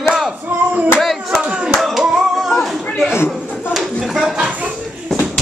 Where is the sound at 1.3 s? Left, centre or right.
Centre.